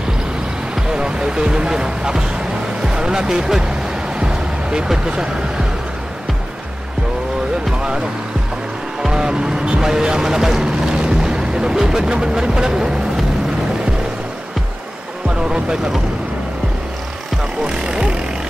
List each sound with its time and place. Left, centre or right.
0.7 s speech: centre
4.2 s vehicle: centre
9.0 s speech: centre
15.2 s speech: centre
17.6 s speech: centre